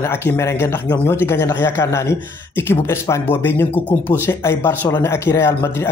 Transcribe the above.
Ak i merengue, ndax ñoom ñoo ci gagné, ndax yaakaar naa ni équipe bu Espagne boobee ñu ngi ko composé ay Barcelone ak i Real Madrid.